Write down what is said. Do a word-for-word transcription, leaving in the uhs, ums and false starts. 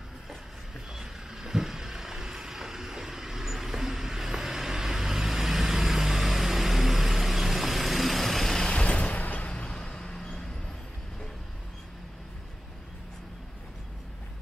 (no speech)